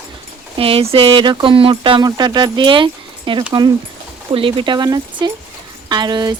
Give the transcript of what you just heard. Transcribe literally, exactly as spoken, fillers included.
এই যে এরকম মোটা মোটাটা দিয়ে এরকম পুলি পিঠা বানাচ্ছি, আর ওই।